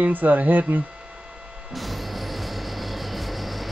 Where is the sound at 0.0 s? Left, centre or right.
Right.